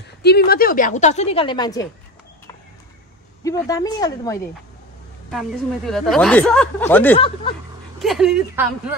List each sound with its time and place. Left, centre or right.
0.2 s a woman's voice: left; by 1.9 s centre
3.4 s speech: centre
5.3 s speech: centre
7.2 s a woman's voice: centre
8.0 s speech: centre